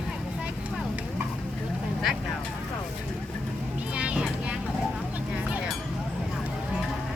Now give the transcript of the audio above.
จักดาว ย่างย่าง ย่างแล้ว